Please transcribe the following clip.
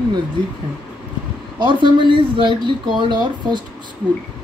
नज़दीक हैं। Our family is rightly called our first school.